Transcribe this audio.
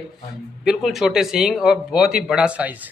बिल्कुल छोटे सींग और बहुत ही बड़ा साइज।